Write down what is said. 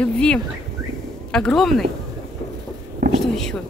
Любви огромной. Что еще?